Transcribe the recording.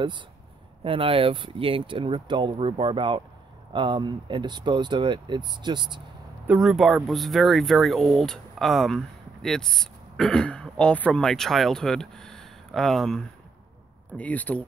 And I have yanked and ripped all the rhubarb out and disposed of it. It's just, the rhubarb was very, very old. It's all from my childhood. It used to